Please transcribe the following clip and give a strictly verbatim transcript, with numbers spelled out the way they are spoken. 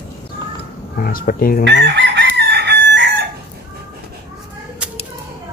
Nah, seperti ini teman-teman.